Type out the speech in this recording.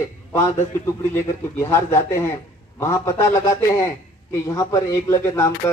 5-10 की टुकड़ी लेकर के बिहार जाते हैं। वहां पता लगाते हैं कि यहाँ पर एकलव्य नाम का।